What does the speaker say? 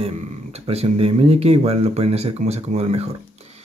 Separación de meñique, igual lo pueden hacer como se acomode mejor.